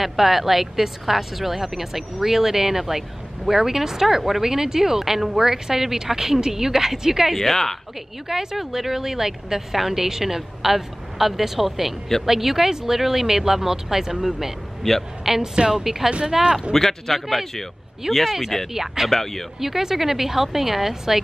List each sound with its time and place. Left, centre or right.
0.0 s speech: centre
7.3 s speech: centre
8.3 s speech: centre
14.8 s a man's voice: centre
15.2 s speech: centre
16.7 s speech: centre
18.0 s speech: centre
19.0 s speech: centre
19.6 s speech: centre